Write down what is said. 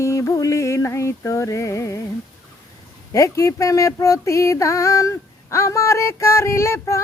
ভুলি নাই তোরে। একই প্রেমের প্রতিদান আমারে কারিলে।